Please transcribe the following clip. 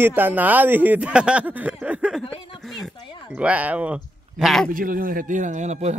Hijita, nada, hijita. Huevo. Los bichitos de donde se tiran, allá no puede.